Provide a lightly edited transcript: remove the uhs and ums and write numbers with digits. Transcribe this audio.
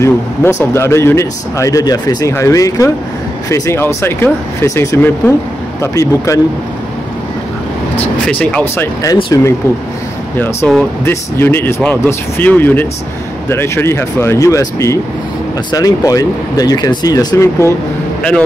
View. Most of the other units, either they are facing highway ke, facing outside ke, facing swimming pool, tapi bukan facing outside and swimming pool. Yeah, so this unit is one of those few units that actually have a USP, a selling point that you can see the swimming pool and